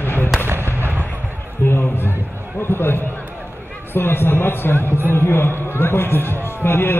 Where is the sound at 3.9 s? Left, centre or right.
Left.